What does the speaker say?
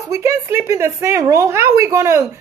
We can't sleep in the same room. How are we gonna?